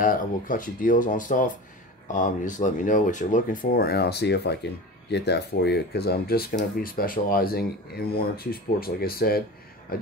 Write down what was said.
I will cut you deals on stuff. You just let me know what you're looking for, and I'll see if I can get that for you, because I'm just going to be specializing in one or two sports, like I said.